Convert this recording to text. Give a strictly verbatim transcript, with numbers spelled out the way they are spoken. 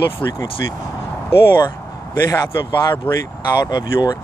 Frequency, or they have to vibrate out of your